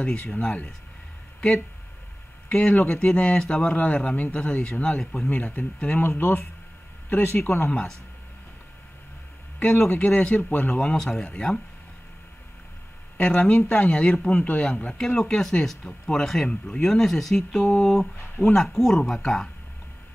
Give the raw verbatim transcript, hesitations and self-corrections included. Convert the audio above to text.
Adicionales. ¿Qué, qué es lo que tiene esta barra de herramientas adicionales? Pues mira, ten, tenemos dos, tres iconos más. ¿Qué es lo que quiere decir? Pues lo vamos a ver, ¿ya? Herramienta añadir punto de ancla. ¿Qué es lo que hace esto? Por ejemplo, yo necesito una curva acá.